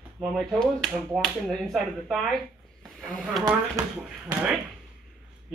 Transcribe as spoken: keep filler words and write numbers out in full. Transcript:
I'm on my toes, I'm blocking the inside of the thigh. I'm gonna run it this way, all right?